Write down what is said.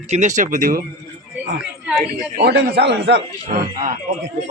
కింద స్టెప్ దిగు. ఒకటే చాలు చాలు. ఓకే.